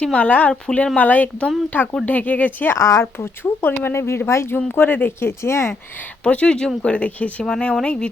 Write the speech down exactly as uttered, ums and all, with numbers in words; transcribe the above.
মালা আর ফুলের মালায় একদম ঠাকুর ঢেকে গেছে। আর প্রচুর পরিমাণে ভিড় ভাই, জুম করে দেখিয়েছি, হ্যাঁ প্রচুর জুম করে দেখিয়েছি, মানে অনেক ভিড়।